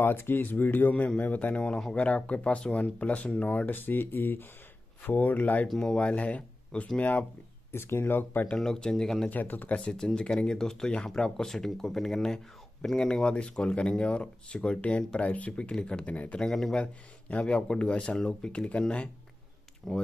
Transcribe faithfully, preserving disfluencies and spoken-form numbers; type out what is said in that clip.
आज की इस वीडियो में मैं बताने वाला हूँ, अगर आपके पास OnePlus Nord C E four lite mobile है, उसमें आप screen lock pattern lock change करना चाहते हो तो कैसे चेंज करेंगे। दोस्तों यहाँ पर आपको सेटिंग को ओपन करना है। ओपन करने के बाद स्क्रॉल करेंगे और security and privacy पे क्लिक कर देना है। इतना करने के बाद यहाँ पे आपको डिवाइस अनलॉक पे क्लिक करना है और।